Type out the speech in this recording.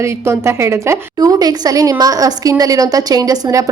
ಇತ್ತು ಅಂತ ಹೇಳಿದ್ರೆ, 2 ವೀಕ್ಸ್ ಅಲ್ಲಿ ನಿಮ್ಮ ಸ್ಕಿನ್ ಅಲ್ಲಿರುವಂತ ಚೇಂಜಸ್ ಅಂದ್ರೆ.